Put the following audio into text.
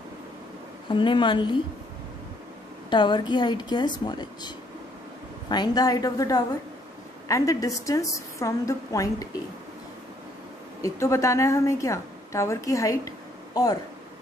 हमने मान ली टावर की हाइट क्या है, small h. Find the height of the tower and the distance from the point A. एक तो बताना है हमें क्या, टावर की हाइट और।